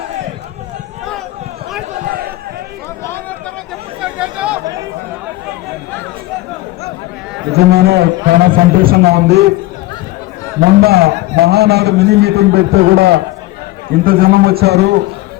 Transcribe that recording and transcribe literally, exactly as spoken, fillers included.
నిజంగానే చాలా సంతోషంగా ఉంది. మొన్న మహానాడు మినీ మీటింగ్ పెడితే కూడా ఇంత జనం వచ్చారు.